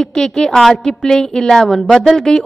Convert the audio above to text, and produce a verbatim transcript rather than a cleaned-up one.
के के आर की प्लेइंग इलेवन बदल गई।